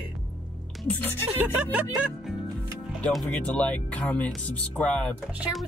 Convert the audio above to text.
Don't forget to like, comment, subscribe. Share with